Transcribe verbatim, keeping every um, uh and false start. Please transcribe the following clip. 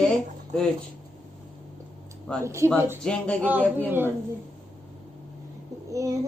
Üç. Bak bak İki, bir. Jenga gibi Abim yapayım mı? yendi.